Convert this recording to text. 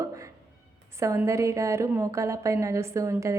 సౌందర్య గారు మోకాళ్ళపై నడుస్తూ ఉంటుంది.